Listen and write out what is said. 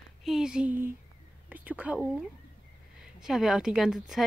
Hesi, bist du K.O.? Ich habe ja auch die ganze Zeit